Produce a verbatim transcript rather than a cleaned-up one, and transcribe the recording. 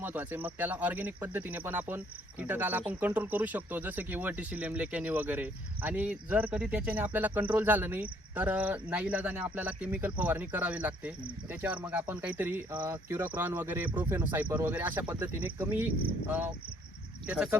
महत्वाचं आहे. मग त्याला ऑर्गेनिक पद्धतीने पण आपण कीटकाला आपण कंट्रोल करू शकतो, जसं की वर्टिसिलियम लेकॅनी वगैरे. आणि जर कधी त्याच्याने आपल्याला कंट्रोल झालं नाही तर अ, नाईलाजाने आपल्याला केमिकल फवारणी करावी लागते. त्याच्यावर मग आपण काहीतरी क्युराक्रॉन वगैरे, प्रोफेनोसायपर वगैरे अशा पद्धतीने कमी अ, त्याचा कमी.